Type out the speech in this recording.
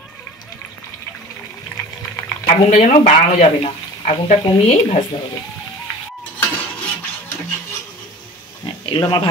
আগুনটা যেন বাড়ানো যাবে না, আগুনটা কমিয়েই ভাজতে হবে। হ্যাঁ, এগুলো আমার।